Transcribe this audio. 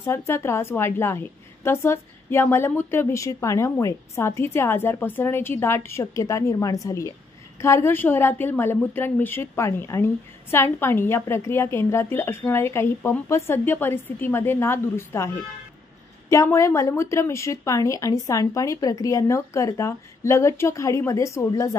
डासांचा त्रास वाढला आहे. तसंच या मलमूत्र मिश्रित पाण्यामुळे साथीचे आजार पसरण्याची दाट शक्यता निर्माण झाली आहे. खारघर शहरातील मलमूत्र मिश्रित पाणी आणि सांडपाणी या प्रक्रिया केंद्रातील असणारे काही पंप सद्य परिस्थितीमध्ये नादुरुस्त आहेत. त्यामुळे मलमूत्र मिश्रित पाणी आणि सांडपाणी प्रक्रिया न करता लगतच्या खाडीमध्ये सोडलं जात.